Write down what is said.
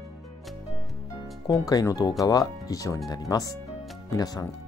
今回の動画は以上になります。皆さん。